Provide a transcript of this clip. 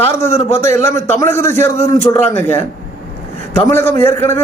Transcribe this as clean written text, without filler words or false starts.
சார்ந்ததுன்னு பார்த்தா எல்லாமே தமிழகத்தை சேர்ந்ததுன்னு சொல்கிறாங்கங்க. தமிழகம் ஏற்கனவே.